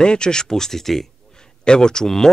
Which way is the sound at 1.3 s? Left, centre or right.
Left.